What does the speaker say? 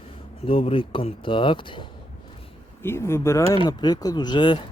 Добрий контакт. І вибираємо, наприклад, вже.